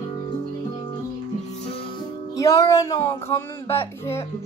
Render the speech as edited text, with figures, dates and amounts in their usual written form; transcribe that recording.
You already know I'm coming back here.